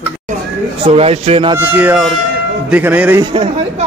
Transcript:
So guys train आ चुकी है और दिख नहीं रही है।